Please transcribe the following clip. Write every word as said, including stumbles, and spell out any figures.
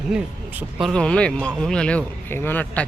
అన్నీ సూపర్గా ఉన్నాయి, మామూలుగా లేవు. ఏమైనా టచ్.